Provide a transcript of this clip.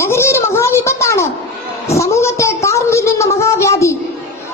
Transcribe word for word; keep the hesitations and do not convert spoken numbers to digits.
ലഹരി ഒരു മഹാവിപത്താണ്, സമൂഹത്തെ കാർന്നു തിന്നുന്ന മഹാവ്യാധി.